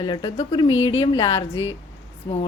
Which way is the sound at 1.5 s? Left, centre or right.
Left.